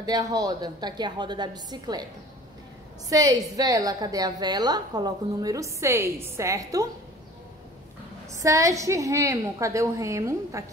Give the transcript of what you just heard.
Cadê a roda? Tá aqui a roda da bicicleta. 6, vela. Cadê a vela? Coloca o número 6, certo? 7, remo. Cadê o remo? Tá aqui.